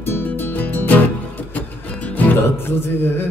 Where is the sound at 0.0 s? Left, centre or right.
Left.